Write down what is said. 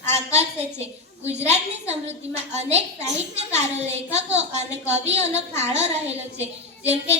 આકર્ષે છે. ગુજરાતની સમૃદ્ધિમાં અનેક સાહિત્યકારો, લેખકો અને કવિઓનો ફાળો રહેલો છે, જેમ કે.